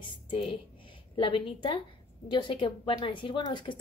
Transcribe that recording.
La venita. Yo sé que van a decir, bueno, es que